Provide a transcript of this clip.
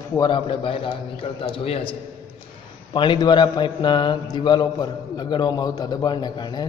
ફુવારા આપણે બહાર નીકળતા જોયા છે. પાણી દ્વારા પાઇપના દિવાલો પર લગાડવામાં આવતા દબાણને કારણે.